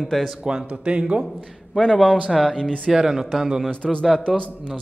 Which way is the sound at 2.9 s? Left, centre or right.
Centre.